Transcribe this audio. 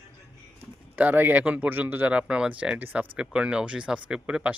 তার আগে এখন পর্যন্ত যারা আপনারা আমাদের চ্যানেলটি সাবস্ক্রাইব করেননি, অবশ্যই সাবস্ক্রাইব করে পাশে।